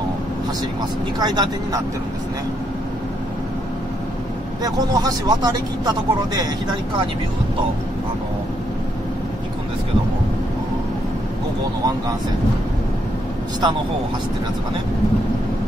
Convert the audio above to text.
走ります。2階建てになってるんですね。で、この橋渡りきったところで左側にビューッと行くんですけども、5号の湾岸線、下の方を走ってるやつがね。